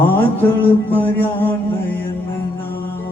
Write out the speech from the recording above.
આંચળ ભર્યા નયનના.